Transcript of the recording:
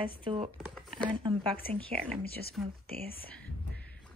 Let's do an unboxing here. Let me just move this.